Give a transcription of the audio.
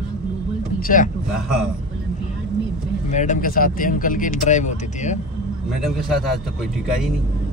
अच्छा। हाँ। मैडम के साथ ही अंकल की ड्राइव होती थी, है? मैडम के साथ आज तक कोई टिका ही नहीं।